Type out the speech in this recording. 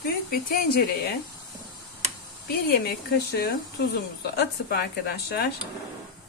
Büyük bir tencereye bir yemek kaşığı tuzumuzu atıp arkadaşlar.